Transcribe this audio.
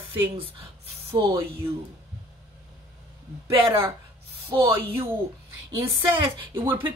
Things for you. Better for you. It says it will prepare.